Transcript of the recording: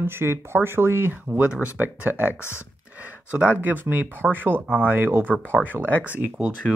Differentiate partially with respect to x. So that gives me partial I over partial x equal to